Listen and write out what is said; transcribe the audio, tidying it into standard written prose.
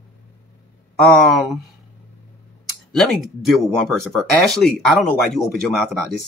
Let me deal with one person first. Ashley, I don't know why you opened your mouth about this.